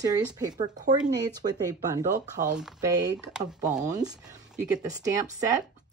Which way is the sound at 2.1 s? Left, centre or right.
Right.